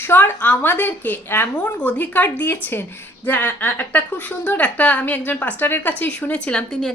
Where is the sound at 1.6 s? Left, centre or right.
Left.